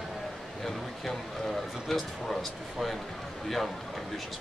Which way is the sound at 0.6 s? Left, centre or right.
Centre.